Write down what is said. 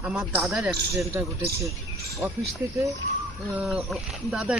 আমার দাদার অ্যাক্সিডেন্টটা ঘটেছে অফিস থেকে। দাদা।